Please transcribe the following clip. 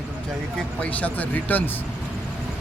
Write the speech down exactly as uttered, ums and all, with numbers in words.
तुमच्या एक एक पैशाचं रिटर्न्स.